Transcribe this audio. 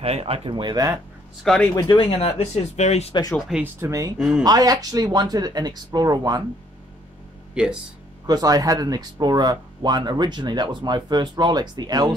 Okay, I can wear that. Scotty, we're doing this is very special piece to me. I actually wanted an Explorer 1. Yes. Because I had an Explorer 1 originally. That was my first Rolex, the L.